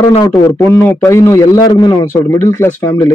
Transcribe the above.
யாருன்னாகட்டும், ஒரு பொண்ணோ பையனோ எல்லாருக்குமே நான் சொல்றேன், மிடில் கிளாஸ் ஃபேமிலியில்.